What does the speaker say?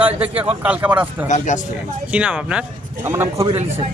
দেখি এখন কালকে আবার আসতে হবে। কালকে আসতে হবে। কি নাম আপনার? আমার নাম খবির আলী শেখ।